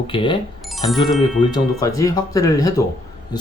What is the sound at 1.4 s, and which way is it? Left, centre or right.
Speech, centre.